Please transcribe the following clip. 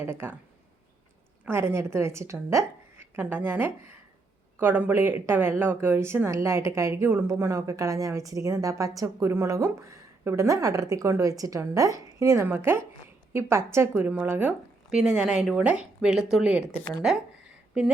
എടുക്കാം. വരഞ്ഞെടുത്ത് വെച്ചിട്ടുണ്ട്. കണ്ടോ, ഞാൻ കുടംപുളി ഇട്ട വെള്ളമൊക്കെ ഒഴിച്ച് നല്ലതായിട്ട് കഴുകി ഉളുമ്പ് മണമൊക്കെ കളഞ്ഞാണ് വെച്ചിരിക്കുന്നത്. ആ പച്ച കുരുമുളകും ഇവിടുന്ന് അടർത്തിക്കൊണ്ട് വെച്ചിട്ടുണ്ട്. ഇനി നമുക്ക് ഈ പച്ച കുരുമുളകും പിന്നെ ഞാൻ അതിന്റെ കൂടെ വെളുത്തുള്ളി എടുത്തിട്ടുണ്ട്. പിന്നെ